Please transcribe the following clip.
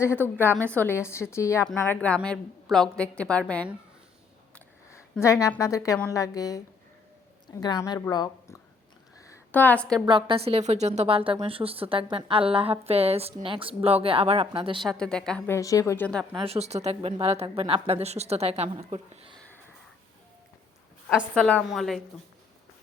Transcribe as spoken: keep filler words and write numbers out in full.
যেহেতু গ্রামে চলে এসেছি, আপনারা গ্রামের ব্লগ দেখতে পারবেন। জানি না আপনাদের কেমন লাগে গ্রামের ব্লগ। তো আজকের ব্লগটা ছিল পর্যন্ত। ভালো থাকবেন, সুস্থ থাকবেন, আল্লাহ হাফেজ। নেক্সট ব্লগে আবার আপনাদের সাথে দেখা হবে। সে পর্যন্ত আপনারা সুস্থ থাকবেন, ভালো থাকবেন। আপনাদের সুস্থতায় কামনা করি। আসসালামু আলাইকুম।